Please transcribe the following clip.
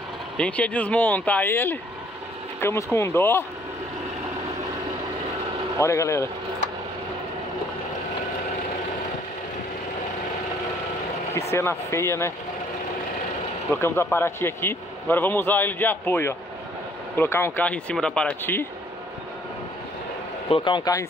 A gente ia desmontar ele. Ficamos com dó. Olha, galera. Que cena feia, né? Colocamos a Parati aqui. Agora vamos usar ele de apoio, ó. Colocar um carro em cima da Parati. Colocar um carro em